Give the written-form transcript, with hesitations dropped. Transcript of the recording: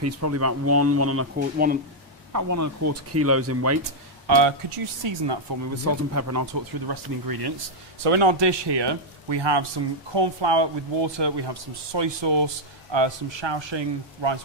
Piece, probably about 1.25 kilos in weight. Could you season that for me with salt and pepper, and I'll talk through the rest of the ingredients. So in our dish here, we have some corn flour with water, we have some soy sauce, some Shaoxing rice.